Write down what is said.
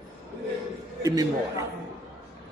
Imimoya.